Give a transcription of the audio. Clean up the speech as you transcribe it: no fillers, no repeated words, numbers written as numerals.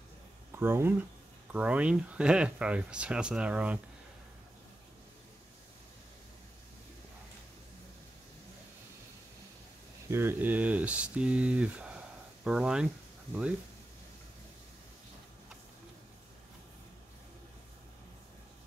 Growing? Probably pronouncing that wrong. Here is Steve Beuerlein, I believe.